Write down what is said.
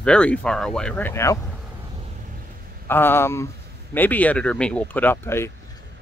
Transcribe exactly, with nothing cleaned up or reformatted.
Very far away right now. Um, maybe Editor Me will put up a